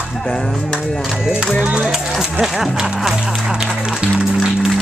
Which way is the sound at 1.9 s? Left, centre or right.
Centre.